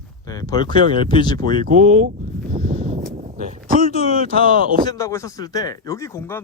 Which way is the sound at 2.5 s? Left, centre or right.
Right.